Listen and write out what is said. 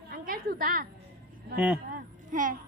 Uncle, জুতা। হ্যাঁ। হ্যাঁ।